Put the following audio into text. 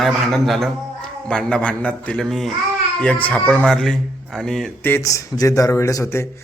भांडण झालं, भांडणा भांडणात तिला मी एक झापड मारली आणि तेच जे दरवेळेस होते.